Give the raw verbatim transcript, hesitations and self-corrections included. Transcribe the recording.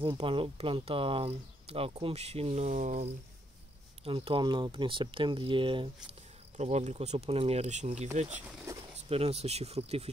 Vom planta acum și în, în toamnă, prin septembrie, probabil că o să o punem iarăși în ghiveci, sperăm să și fructifice.